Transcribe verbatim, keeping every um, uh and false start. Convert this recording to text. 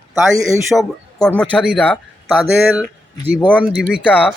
তাই এইসব কর্মচারীরা তাদের জীবন জীবিকা।